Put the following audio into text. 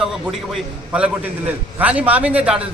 ఒక గుడికి పోయి పలగొట్టింది లేదు. కానీ మా మీదే దాడులు.